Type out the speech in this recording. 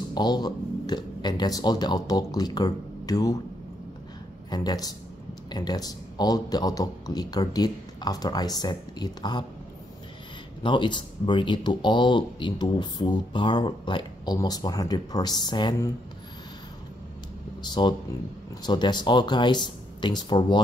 And that's all the autoclicker do, and that's all the autoclicker did after I set it up. Now it's bring it to all into full bar, like almost 100%. So that's all guys. Thanks for watching.